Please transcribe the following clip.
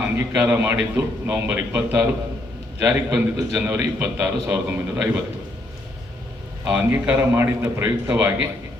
ಅಂಗೀಕಾರ ಮಾಡಿದ್ದು ನವೆಂಬರ್ 26, ಜಾರಿಗೆ ಬಂದಿದ್ದು ಜನವರಿ 26, 1950. ಆ ಅಂಗೀಕಾರ ಮಾಡಿದ್ದ ಪ್ರಯುಕ್ತವಾಗಿ.